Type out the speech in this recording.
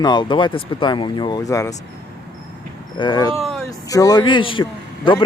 Давайте спитаємо в нього зараз. Ой, Чоловічок, добрий.